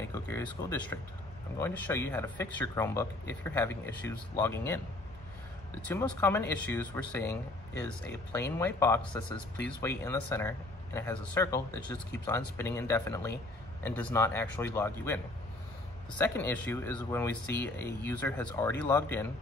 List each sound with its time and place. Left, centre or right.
0.1 s speech: centre
5.8 s speech: centre
16.2 s speech: centre